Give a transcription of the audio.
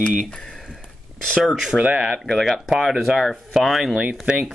The search for that, because I got Pot of Desire finally. Thank